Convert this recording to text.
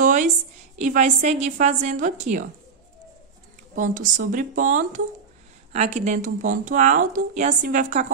2 e vai seguir fazendo aqui, ó. Ponto sobre ponto, aqui dentro um ponto alto, e assim vai ficar.